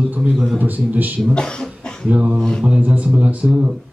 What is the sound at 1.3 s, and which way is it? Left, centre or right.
Speech, centre.